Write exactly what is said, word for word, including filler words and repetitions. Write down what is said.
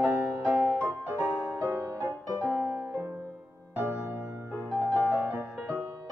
(no speech)